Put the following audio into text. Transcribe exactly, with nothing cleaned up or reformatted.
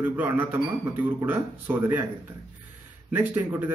ಇವರಿಬ್ರು ಅಣ್ಣ ತಮ್ಮ ಮತ್ತು ಇವರು ಕೂಡ ಸೋದರಿ ಆಗಿರ್ತಾರೆ. ನೆಕ್ಸ್ಟ್ ಏನ್ ಕೊಟ್ಟಿದ್ದಾರೆ?